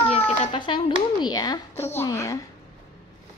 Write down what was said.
Ya, kita pasang dulu ya truknya ya.